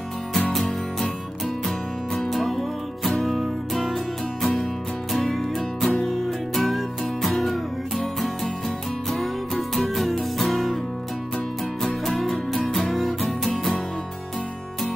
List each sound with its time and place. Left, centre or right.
0.5 s music: centre
2.1 s music: centre
9.1 s music: centre
11.8 s music: centre